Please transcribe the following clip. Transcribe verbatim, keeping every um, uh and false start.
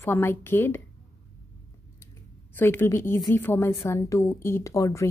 for my kid, so it will be easy for my son to eat or drink.